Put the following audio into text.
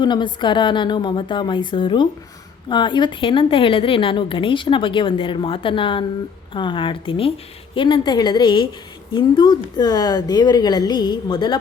ನಮಸ್ಕಾರ, ನಾನು ಮಮತಾ ಮೈಸೂರು. ಇವತ್ತು ಏನಂತ ಹೇಳಿದ್ರೆ, ನಾನು ಗಣೇಶನ ಬಗ್ಗೆ ಒಂದೆರಡು ಮಾತನ್ನು ಹಾಡ್ತೀನಿ. ಏನಂತ ಹೇಳಿದ್ರೆ, ಹಿಂದೂ ದೇವರುಗಳಲ್ಲಿ ಮೊದಲ.